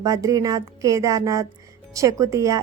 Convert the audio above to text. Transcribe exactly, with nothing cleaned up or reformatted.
Badrinath, Kedarnath, చకుతియా.